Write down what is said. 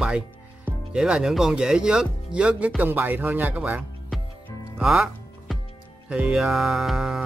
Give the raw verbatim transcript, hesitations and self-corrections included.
Bầy chỉ là những con dễ vớt vớt nhất trong bầy thôi nha các bạn. Đó thì à,